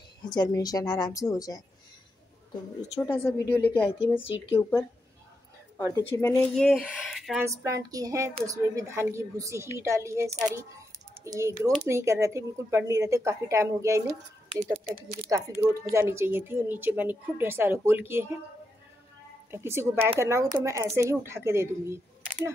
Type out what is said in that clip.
Germination आराम से हो जाए। तो ये छोटा सा वीडियो लेके आई थी मैं सीड के ऊपर। और देखिए मैंने ये ट्रांसप्लांट की है तो उसमें भी धान की भूसी ही डाली है सारी। ये ग्रोथ नहीं कर रहे थे, बिल्कुल बढ़ नहीं रहे थे, काफ़ी टाइम हो गया इन्हें, नहीं तब तक इनकी काफ़ी ग्रोथ हो जानी चाहिए थी। और नीचे मैंने खूब ढेर सारे होल किए हैं, तो किसी को बाय करना हो तो मैं ऐसे ही उठा के दे दूँगी, है ना।